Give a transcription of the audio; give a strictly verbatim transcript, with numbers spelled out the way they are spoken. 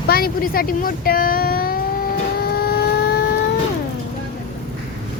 पाणीपुरीसाठी मोठं.